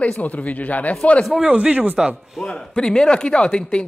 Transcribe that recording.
Falei isso no outro vídeo já, né? Foda-se, vamos ver os vídeos, Gustavo? Bora. Primeiro aqui, ó, tem.